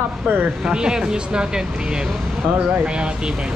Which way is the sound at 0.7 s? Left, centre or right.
Right.